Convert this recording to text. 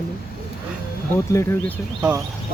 বহুত লেট হয়ে গেছে। হ্যাঁ।